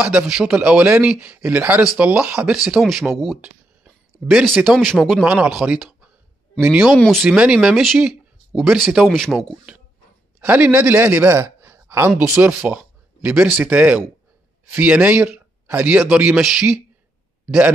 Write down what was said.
واحدة في الشوط الأولاني اللي الحارس طلعها، بيرسي تاو مش موجود. بيرسي تاو مش موجود معانا على الخريطة من يوم موسيماني ما مشي، وبيرسي تاو مش موجود. هل النادي الأهلي بقى عنده صرفه لبيرسي تاو في يناير؟ هل يقدر يمشيه؟ ده.